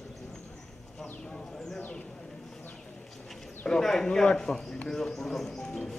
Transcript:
నువ్వు పట్టుకో.